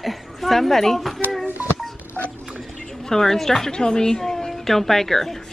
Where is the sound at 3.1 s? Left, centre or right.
Centre.